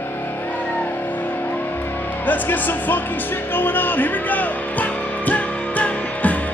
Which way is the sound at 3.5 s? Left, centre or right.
Left.